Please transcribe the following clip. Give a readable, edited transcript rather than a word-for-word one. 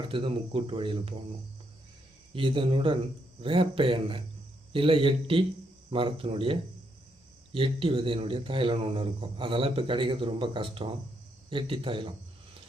அடுத்தது முக்கூட்டு வழியில் போடணும். இதனுடன் வேப்ப எண்ணெய் இல்லை எட்டி மரத்தினுடைய எட்டி விதையினுடைய தைலம்னு ஒன்று இருக்கும். அதெல்லாம் இப்போ கிடைக்கிறது ரொம்ப கஷ்டம். எட்டி தைலம்.